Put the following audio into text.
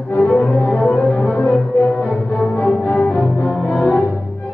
(no speech)